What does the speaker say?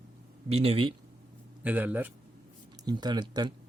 Bir nevi ne derler? İnternetten.